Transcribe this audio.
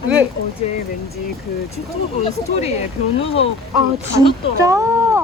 왜? 어제 왠지 그 최초분 스토리에 변우석 아, 진짜?